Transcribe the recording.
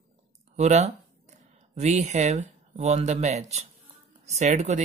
Hurrah, we have won the match. Sad को।